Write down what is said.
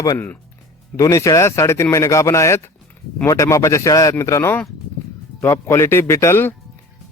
गाभण. दोन्ही शेळ्या 3.5 महिने गाभण आहेत. मोठ्या मापाच्या शेळ्या आहेत मित्रांनो. Top quality beetle.